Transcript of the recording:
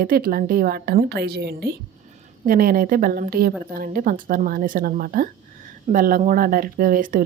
అయితే ఇట్లాంటివి వాడటానికి ట్రై చేయండి. ఇంకా నేనైతే బెల్లం టీ పెడతానండి, పంచదార మానేసాను అనమాట. బెల్లం కూడా డైరెక్ట్గా వేస్తే.